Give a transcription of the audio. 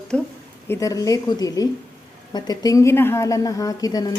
ಇದರಲ್ಲೇ ಕುದೀಲಿ. ಮತ್ತು ತೆಂಗಿನ ಹಾಲನ್ನು ಹಾಕಿದ ನಂತರ.